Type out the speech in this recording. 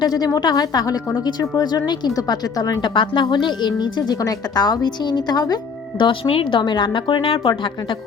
যদি মোটা হয় তাহলে কোনো কিছুর প্রয়োজন নেই, কিন্তু পাত্রের তলানিটা পাতলা হলে এর নিচে যে কোনো একটা তাওয়া বিছিয়ে নিতে হবে। 10 মিনিট দমে রান্না করে নেওয়ার পর ঢাকনাটা